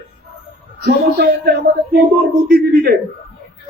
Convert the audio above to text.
সমস্যা হচ্ছে আমাদের চতুর বুদ্ধিজীবীদের।